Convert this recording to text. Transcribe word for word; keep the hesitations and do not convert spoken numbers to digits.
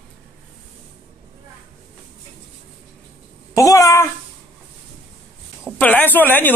不过了。本来说来你。